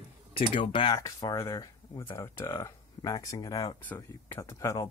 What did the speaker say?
To go back farther without maxing it out. So if you cut the pedal.